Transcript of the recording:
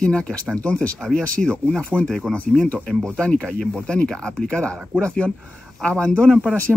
Que hasta entonces había sido una fuente de conocimiento en botánica y en botánica aplicada a la curación, abandonan para siempre.